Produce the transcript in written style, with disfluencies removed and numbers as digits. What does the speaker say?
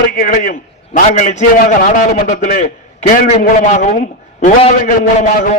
கோரிக்கைகளையும் நாங்கள் நிச்சயமாக நாடாளுமன்றத்திலே கேள்வி மூலமாகவும் விவாதங்கள் மூலமாகவும்.